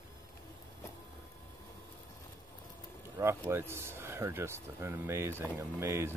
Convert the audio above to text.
Roclites are just an amazing, amazing